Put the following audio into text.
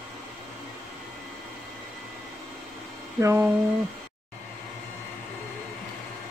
뿅.